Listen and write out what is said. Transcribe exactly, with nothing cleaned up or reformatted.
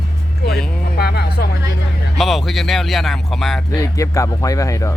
โอ้ยปลามาเอาซ่องมายืน มาบอกคือยังแนวเลี่ยนำเขามา นี่เก็บกาบบักหอยไว้ให้ดอก